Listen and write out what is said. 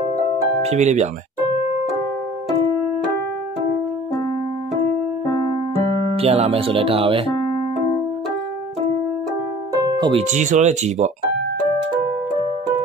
ဖြည်းဖြည်းလေးပြမယ်။ပြန်လာမယ်ဆိုလဲဒါပဲ။ဟုတ်ပြီ G ဆိုတော့ G ပေါ့။